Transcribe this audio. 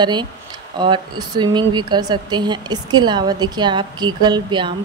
करें और स्विमिंग भी कर सकते हैं। इसके अलावा देखिए आप कीगल व्यायाम